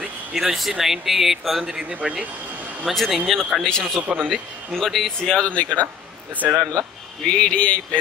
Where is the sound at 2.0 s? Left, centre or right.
Right.